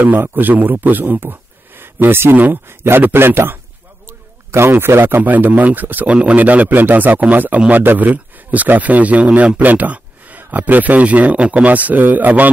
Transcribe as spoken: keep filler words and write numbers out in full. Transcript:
Que je me repose un peu. Mais sinon, il y a de plein temps. Quand on fait la campagne de mangue, on, on est dans le plein temps, ça commence au mois d'avril jusqu'à fin juin, on est en plein temps. Après fin juin, on commence euh, avant.